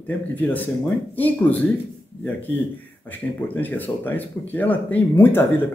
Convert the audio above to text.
Tempo de vir a ser mãe, inclusive, e aqui acho que é importante ressaltar isso, porque ela tem muita vida.